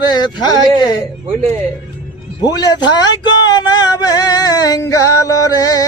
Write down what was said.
থাকে। ভুলে ভুলে থাকো না বেঙ্গালোরে।